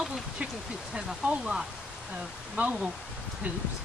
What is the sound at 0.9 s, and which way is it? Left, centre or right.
Speech, centre.